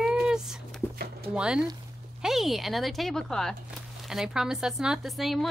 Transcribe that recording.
Here's one. Hey, another tablecloth. And I promise that's not the same one.